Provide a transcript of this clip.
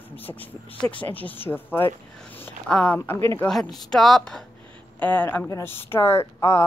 From 6 inches to a foot. I'm going to go ahead and stop, and I'm going to start.